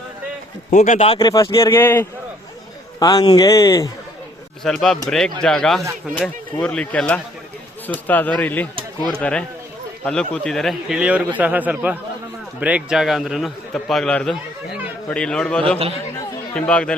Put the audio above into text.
ಹೂಕಂತ ಹಾಕ್ರಿ ಫಸ್ಟ್ ಗೇರ್ಗೆ. ಹಂಗೆ ಸ್ವಲ್ಪ ಬ್ರೇಕ್ ಜಾಗ, ಅಂದರೆ ಕೂರ್ಲಿಕ್ಕೆಲ್ಲ ಸುಸ್ತಾದವರು ಇಲ್ಲಿ ಕೂರ್ತಾರೆ. ಅಲ್ಲೂ ಕೂತಿದ್ದಾರೆ. ಇಳಿಯೋರ್ಗೂ ಸಹ ಸ್ವಲ್ಪ ಬ್ರೇಕ್ ಜಾಗ ಅಂದ್ರೂ ತಪ್ಪಾಗ್ಲಾರ್ದು. ನೋಡಿ, ಇಲ್ಲಿ ನೋಡ್ಬೋದು ಹಿಂಭಾಗದಲ್ಲಿ.